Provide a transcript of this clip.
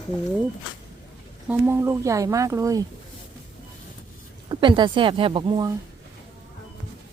โอ้ มะม่วงลูกใหญ่มากเลย ก็เป็นตาแสบแถบบักม่วง